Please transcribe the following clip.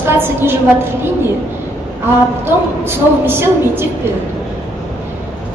Опускаться ниже ватерлинии, а потом с новыми силами идти вперед.